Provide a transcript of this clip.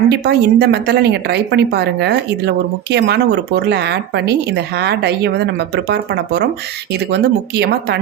கண்டிப்பாக இந்த மெத்தடில் நீங்கள் ட்ரை பண்ணி பாருங்கள். இதில் ஒரு முக்கியமான ஒரு பொருளை ஆட் பண்ணி இந்த ஹேர் டையை வந்து நம்ம ப்ரிப்பேர் பண்ண போகிறோம். இதுக்கு வந்து முக்கியமாக